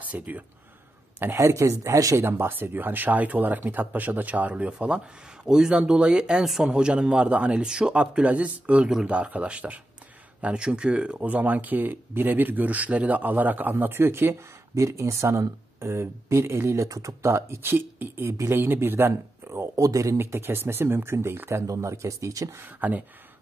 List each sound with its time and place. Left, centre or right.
0.0 s speech: right
1.4 s speech: right
2.2 s a man's voice: right
14.8 s speech: right
19.8 s speech: right
20.3 s speech: right
21.5 s speech: right
22.6 s speech: right